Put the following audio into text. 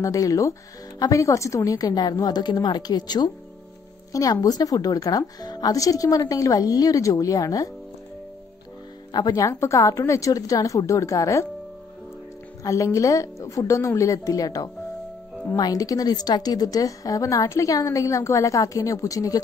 ഉള്ളൂ. അപ്പോൾ ഇനി കുറച്ച് തുണിയൊക്കെ ഉണ്ടായിരുന്നു, അതൊക്കെ ഒന്ന് മടക്കി വെച്ചു. ഇനി അമ്പൂസിന് ഫുഡ് കൊടുക്കണം. അത് ശരിക്കും പറഞ്ഞിട്ടുണ്ടെങ്കിൽ വലിയൊരു ജോലിയാണ്. അപ്പോൾ ഞാൻ ഇപ്പോൾ കാർട്ടൂൺ വെച്ച് കൊടുത്തിട്ടാണ് ഫുഡ് കൊടുക്കാറ്, അല്ലെങ്കിൽ ഫുഡൊന്നും ഉള്ളിലെത്തില്ല കേട്ടോ. മൈൻഡൊക്കെ ഒന്ന് ഡിസ്ട്രാക്ട് ചെയ്തിട്ട്. അപ്പോൾ നാട്ടിലൊക്കെ ആണെന്നുണ്ടെങ്കിൽ നമുക്ക് വല്ല കാക്കേനെയോ പൂച്ചേനെയൊക്കെ.